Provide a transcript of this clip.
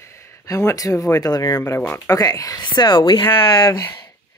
I want to avoid the living room, but I won't. Okay, so we have